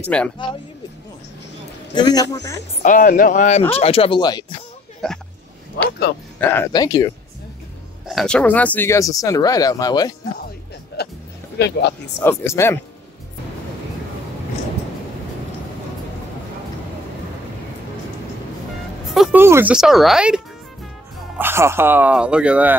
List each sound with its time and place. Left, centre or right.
0.1 s speech: centre
2.0 s speech: centre
2.8 s speech: left
5.0 s speech: centre
5.8 s music: left
6.4 s speech: centre
8.1 s speech: centre
11.0 s music: left
11.5 s speech: left
12.2 s speech: centre
19.0 s speech: centre